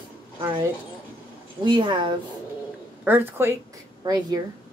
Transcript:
Alright. We have Earthquake right here.